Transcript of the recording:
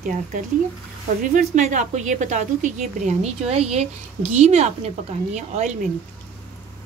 तैयार कर ली है। और व्यूअर्स, मैं तो आपको ये बता दूं कि ये बिरयानी जो है ये घी में आपने पकानी है, ऑयल में नहीं।